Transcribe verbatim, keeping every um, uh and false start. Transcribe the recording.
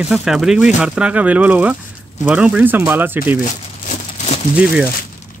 इसमें फैब्रिक भी हर तरह का अवेलेबल होगा वरुण प्रिंट्स अम्बाला सिटी पे। जी भैया।